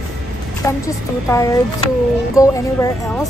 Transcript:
I'm just too tired to go anywhere else.